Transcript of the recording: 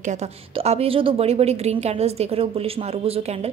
गया था। तो आप ये जो दो बड़ी बड़ी ग्रीन कैंडल्स देख रहे हो, bullish marubozu candle.